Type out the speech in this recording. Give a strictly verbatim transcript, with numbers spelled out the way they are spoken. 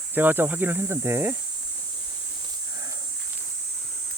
제가 저 확인을 했는데.